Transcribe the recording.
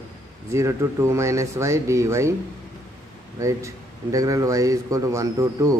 0 to 2 minus y dy, right? Integral y is equal to 1 to 2.